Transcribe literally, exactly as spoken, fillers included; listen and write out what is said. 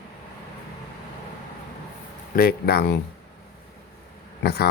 เลขดัง นะครับ